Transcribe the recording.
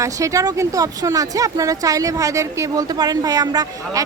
সেটারও কিন্তু অপশন আছে। আপনারা চাইলে ভাইদেরকে বলতে পারেন, ভাই আমরা।